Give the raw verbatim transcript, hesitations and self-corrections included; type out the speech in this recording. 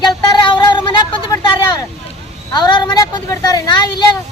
ಗೆಲ್ತಾರೆ, ಅವ್ರವ್ರ ಮನ್ಯಾಗ ಕುಂತ್ ಬಿಡ್ತಾರೆ. ಅವ್ರು ಅವ್ರವ್ರ ಮನ್ಯಾಗ ಕುಂತ್ ಬಿಡ್ತಾರೆ. ನಾವ್ ಇಲ್ಲೇ.